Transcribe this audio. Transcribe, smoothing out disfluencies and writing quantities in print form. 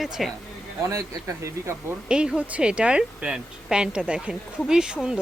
আছে। হ্যাঁ, অনেক একটা হেভি কাপড়। এই হচ্ছে এটার প্যান্টটা দেখেন, খুবই সুন্দর।